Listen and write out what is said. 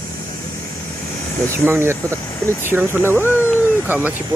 Na·simang niatba dakpile chirang chona, ua ka·machi.